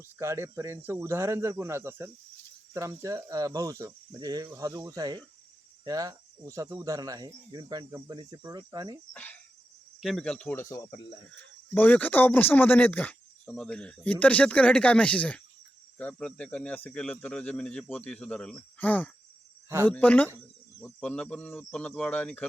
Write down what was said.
ऊस काढेपर्यंतचं उदाहरण जर कोणाचं असेल तर आमच्या भाऊचं, म्हणजे हा जो ऊस आहे त्या ऊसाचं उदाहरण आहे. ग्रीन पॉईंट कंपनीचे प्रोडक्ट आणि केमिकल थोडंसं वापरलेलं आहे. भाऊ, हे खता वापरून समाधानी आहेत का? समाधानी आहे. इतर शेतकऱ्यासाठी काय मेसेज आहे? काय, प्रत्येकाने असं केलं तर जमिनीची पोती सुधारेल ना. हां, उत्पन्न? उत्पन्न पण, उत्पन्नात वाढ आणि खर्च.